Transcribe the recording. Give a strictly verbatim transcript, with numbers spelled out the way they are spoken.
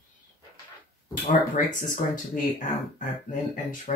Heartbreaks is going to be um, happening and